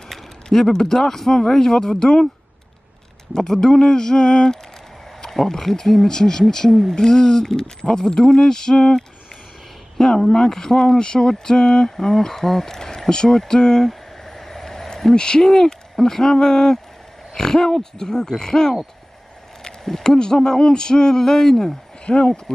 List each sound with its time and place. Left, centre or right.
0.1 s a sound: centre
0.7 s speech: centre
3.3 s speech: centre
5.3 s speech: centre
6.0 s speech: centre
14.2 s vehicle: centre
15.1 s speech: left
20.0 s speech: left
22.0 s speech: left